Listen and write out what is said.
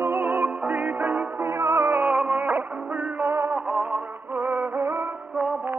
Uccise in fiamme.